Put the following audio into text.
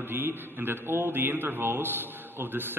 and that all the intervals of the